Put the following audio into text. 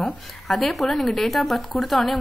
அதே போல் நீங்கள் date of birth கொடுத்தோடனே.